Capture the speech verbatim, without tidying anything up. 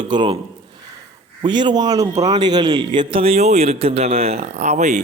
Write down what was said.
இருக்கிறோம். உயிர் வாழும் பிராணிகளில் எத்தனையோ இருக்கின்றன. அவை.